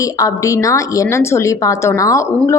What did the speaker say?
அப்படின்னா என்னன்னு சொல்லி பார்த்தோன்னா, உங்களோட.